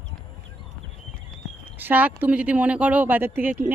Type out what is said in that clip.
শাক তুমি যদি মনে করো বাজার থেকে কিনে।